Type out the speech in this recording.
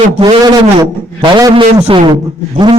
కేవలము power looms.